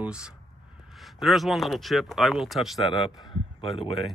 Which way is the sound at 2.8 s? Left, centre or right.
Centre.